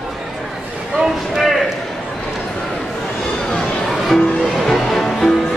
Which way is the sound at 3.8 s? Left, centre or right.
Centre.